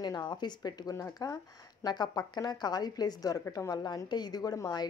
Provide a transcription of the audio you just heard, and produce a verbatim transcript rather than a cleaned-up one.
నేను ఆఫీస్ పెట్టుకున్నాక నాకు ఆ పక్కన ఖాళీ ప్లేస్ దొరకటం వల్ల, అంటే ఇది కూడా మా